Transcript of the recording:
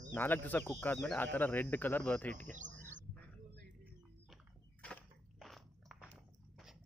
4 ದಿವಸ ಕುಕ್ ಆದಮೇಲೆ ಆ ಥರ ರೆಡ್ ಕಲರ್ ಬರುತ್ತೆ ಇಟ್ಟಿಗೆ.